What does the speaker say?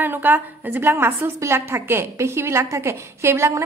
এনেকুৱা যিবিলাক মাছলছবিলাক থাকে, পেশীবিলাক থাকে, সেইবিলাক মানে।